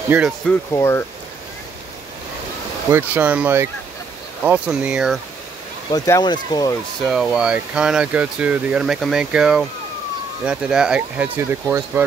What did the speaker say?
Near the food court, which I'm like also near, but that one is closed. So I kind of go to the other Mecomeco, and after that I head to the Course.